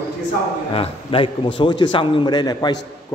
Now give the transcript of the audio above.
Chưa xong. À, đây có một số chưa xong nhưng mà đây là quay.